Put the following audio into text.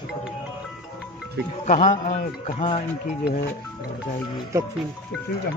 ठीक। कहाँ इनकी जो है जाएगी? तदफीन।